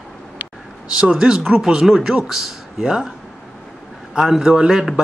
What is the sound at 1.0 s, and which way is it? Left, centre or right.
Speech, centre.